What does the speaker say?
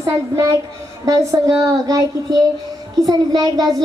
किसान विनायक दाजुसँग गाएकी थिएँ। किसान विनायक दाजु।